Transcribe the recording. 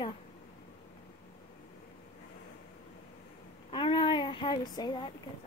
I don't know how to say that because